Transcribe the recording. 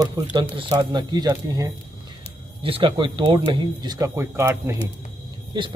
Powerful तंत्र साधना की जाती हैं, जिसका कोई तोड़ नहीं, जिसका कोई काट नहीं। इस।